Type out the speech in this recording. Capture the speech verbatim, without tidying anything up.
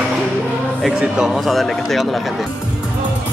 Éxito, vamos a darle que está llegando la gente.